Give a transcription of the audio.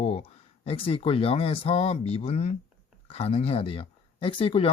X equal 0에서 미분 가능해야 돼요. X equal